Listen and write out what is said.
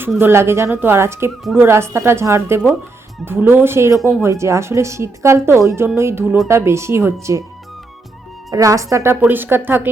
সুন্দর লাগে জানো তো। আর আজকে পুরো রাস্তাটা ঝাড় দেবো, ধুলোও সেই রকম হয়েছে। আসলে শীতকাল তো, ওই জন্যই ধুলোটা বেশি হচ্ছে। রাস্তাটা পরিষ্কার থাকলে।